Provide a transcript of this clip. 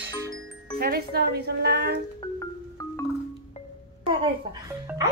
잘했어, 미솔라. 잘했어.